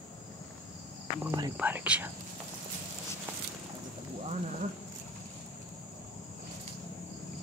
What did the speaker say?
Bumalik-balik siya. Taguan na.